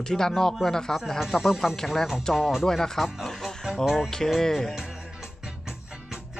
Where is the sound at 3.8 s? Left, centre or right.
Centre.